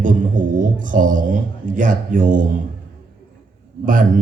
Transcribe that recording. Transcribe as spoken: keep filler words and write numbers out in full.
บุญหูของญาติโยม บ้าน